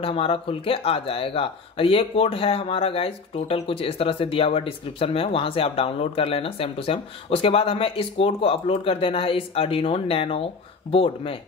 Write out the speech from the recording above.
हमारा खुल के आ जाएगा। और ये कोड है हमारा गाइस टोटल कुछ इस तरह से दिया हुआ डिस्क्रिप्शन में, वहां से आप डाउनलोड कर लेना same to same. उसके बाद हमें इस कोड को अपलोड कर देना है इस Arduino nano board में।